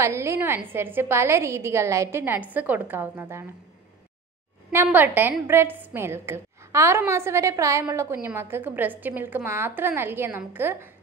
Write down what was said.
പല്ലിനും അനുസരിച്ച് പല രീതികളിലായിട്ട് നട്ട്സ് കൊടുക്കാവുന്നതാണ്. Number 10, breast milk. 6 മാസം വരെ പ്രായമുള്ള കുഞ്ഞുമക്കൾക്ക് ബ്രസ്റ്റ് മിൽക്ക് മാത്രം നൽകിയാൽ നമുക്ക്